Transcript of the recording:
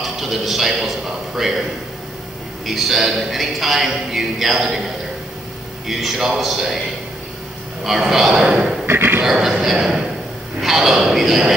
To the disciples about prayer, he said, anytime you gather together, you should always say, Our Father, who art in heaven, hallowed be thy name.